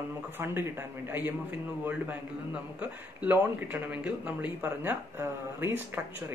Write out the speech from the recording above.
നമുക്ക് ഫണ്ട് കിട്ടാൻ വേണ്ടി IMFൽ നിന്നും വേൾഡ് ബാങ്കിൽ നിന്നും നമുക്ക് ലോൺ കിട്ടണമെങ്കിൽ നമ്മൾ ഈ പറഞ്ഞ റീസ്ട്രക്ചറിങ്.